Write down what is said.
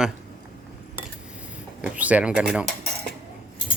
แซ่บนำกันพี่น้อง